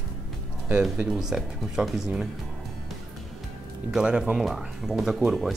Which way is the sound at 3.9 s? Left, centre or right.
Centre.